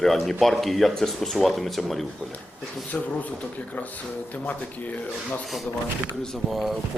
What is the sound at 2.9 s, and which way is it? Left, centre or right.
A man's voice, left.